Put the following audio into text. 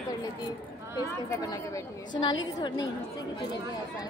कर लेती, फेस कैसा बना के बैठी है। सोनाली दी थोड़ा नहीं हंसेगी तो।